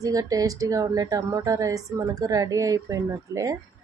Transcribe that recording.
ఈజీగా టేస్టీగా ఉండే టమోటా రైస్ మనకు రెడీ అయిపోయినట్లే.